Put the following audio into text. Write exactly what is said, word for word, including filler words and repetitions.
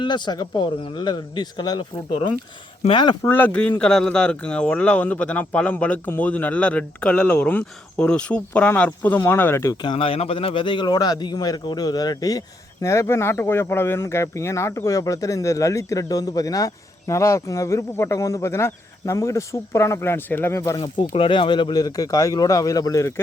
சகப்பாக வருங்க. நல்ல ரெட்டிஷ் கலரில் ஃப்ரூட் வரும். மேலே ஃபுல்லாக க்ரீன் கலரில் தான் இருக்குங்க. ஒல்லா வந்து பார்த்தீங்கன்னா பழம் பழுக்கும் போது நல்லா ரெட் கலரில் வரும். ஒரு சூப்பரான அற்புதமான வெரைட்டி, ஓகேங்களா? ஏன்னா பார்த்தீங்கன்னா விதைகளோட அதிகமாக இருக்கக்கூடிய ஒரு வெரைட்டி. நிறைய பேர் நாட்டு கொய்யாப்பழம் வேணும்னு கேட்பீங்க. நாட்டு கொய்யாப்பழத்தில் இந்த லலித் ரெட் வந்து பார்த்தீங்கன்னா நல்லா இருக்குங்க. விருப்பப்பட்டவங்க வந்து பார்த்தீங்கன்னா நம்மக்கிட்ட சூப்பரான பிளான்ட்ஸ் எல்லாமே பாருங்கள். பூக்களோடய அவைலபிள் இருக்குது, காய்களோட அவைலபிள் இருக்குது.